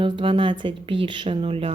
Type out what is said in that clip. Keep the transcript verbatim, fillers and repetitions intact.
дванадцять більше нуля.